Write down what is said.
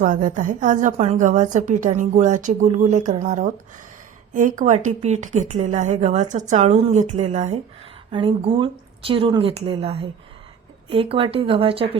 स्वागत आहे. आज आपण गव्हाचं पीठ आणि गुळाचे गुलगुले करणार आहोत. एक वाटी पीठ घेतलेलं आहे, गव्हाचं चाळून घेतलेलं आहे आणि गूळ चिरून घेतलेला आहे. एक वाटी गव्हाच्या पीठ.